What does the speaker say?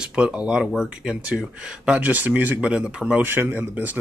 Put a lot of work into not just the music, but in the promotion and the business.